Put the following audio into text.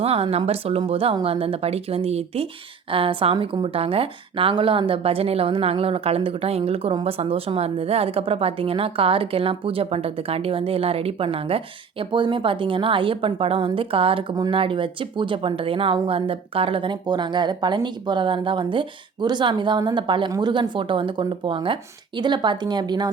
Number சொல்லும்போது அவங்க அந்தந்த படிக்கு வந்து ஏற்றி சாமி கும்பிட்டாங்க. நாங்களும் அந்த பஜனையில் வந்து நாங்களும் கலந்துக்கிட்டோம். எங்களுக்கும் ரொம்ப சந்தோஷமாக இருந்தது. அதுக்கப்புறம் பார்த்திங்கன்னா காருக்கு எல்லாம் பூஜை பண்ணுறதுக்காண்டி வந்து எல்லாம் ரெடி பண்ணாங்க. எப்போதுமே பார்த்திங்கன்னா ஐயப்பன் படம் வந்து காருக்கு முன்னாடி வச்சு பூஜை பண்ணுறது. ஏன்னா அவங்க அந்த காரில் தானே போகிறாங்க. அதே பழனிக்கு போகிறதா இருந்தால் வந்து குருசாமி தான் வந்து அந்த முருகன் ஃபோட்டோ வந்து கொண்டு போவாங்க. இதில் பார்த்திங்க அப்படின்னா.